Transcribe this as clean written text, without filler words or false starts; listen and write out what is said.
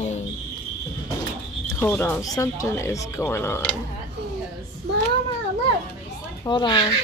Hold on, something is going on. Mama, look. Hold on.